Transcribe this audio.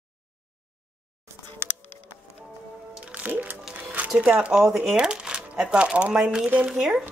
See? Took out all the air. I've got all my meat in here.